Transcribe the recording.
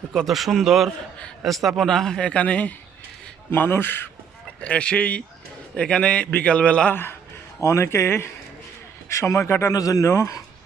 কত সুন্দর স্থাপনা। এখানে মানুষ এসেই এখানে বিকালবেলা অনেকে সময় কাটানোর জন্য।